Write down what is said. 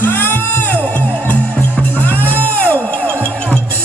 เอา